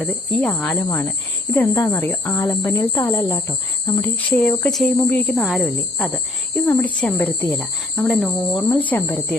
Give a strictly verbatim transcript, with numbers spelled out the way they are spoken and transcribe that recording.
ഈ ആലമാണ്. ഇതെന്താണെന്നറിയോ? ആലമ്പനിയിലത്തെ ആലല്ല കേട്ടോ, നമ്മുടെ ഷേവൊക്കെ ചെയ്യുമ്പോൾ ഉപയോഗിക്കുന്ന ആലമല്ലേ അത്. ഇത് നമ്മുടെ ചെമ്പരത്തി ഇല, നമ്മുടെ നോർമൽ ചെമ്പരത്തി.